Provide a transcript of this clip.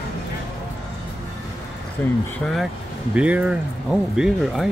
Same Shack, beer. Oh, beer.